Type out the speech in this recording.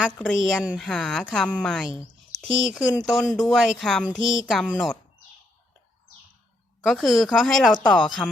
นักเรียนหาคำใหม่ที่ขึ้นต้นด้วยคำที่กำหนด ก็คือเขาให้เราต่อคำ